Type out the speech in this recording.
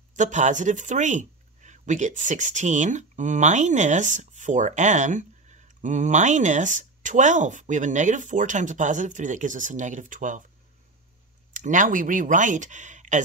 the positive 3. We get 16 minus 4n minus 12. We have a negative 4 times a positive 3 that gives us a negative 12. Now we rewrite as